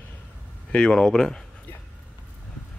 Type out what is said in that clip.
Here, you want to open it? Yeah.